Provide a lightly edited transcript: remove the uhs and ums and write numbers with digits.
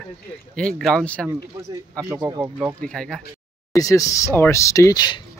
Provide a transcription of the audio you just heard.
यही ग्राउंड से हम आप लोगों को व्लॉग दिखाएगा। This is our stage.